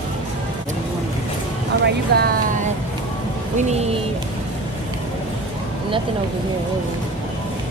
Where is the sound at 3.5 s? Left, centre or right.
Right.